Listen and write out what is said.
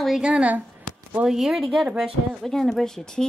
Well, you already got to brush it. We're gonna brush your teeth.